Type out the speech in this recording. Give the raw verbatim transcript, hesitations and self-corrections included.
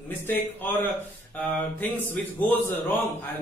Mistake or uh, things which goes wrong, I'll.